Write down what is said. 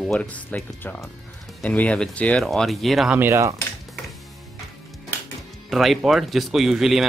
Works like a charm. Then we have a chair और ये रहा मेरा ट्राइपॉड जिसको यूजुअली मैं